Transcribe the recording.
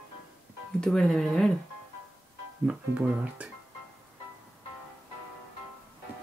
Y tú verde, verde, verde. No, no puedo darte.